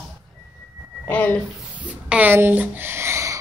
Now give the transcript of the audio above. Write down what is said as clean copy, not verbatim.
And.